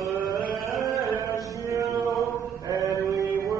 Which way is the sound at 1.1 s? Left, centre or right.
Right.